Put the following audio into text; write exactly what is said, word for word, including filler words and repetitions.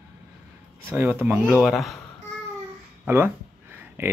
So ಇವತ್ತು ಮಂಗಳವಾರ ಅಲ್ವಾ?